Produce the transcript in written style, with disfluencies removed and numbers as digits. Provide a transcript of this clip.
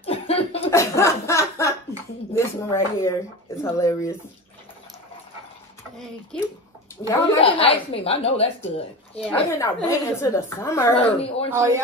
This one right here is hilarious. Thank you. Y'all got ice cream. I know that's good. Yeah. I cannot wait until the summer. Oh, yeah.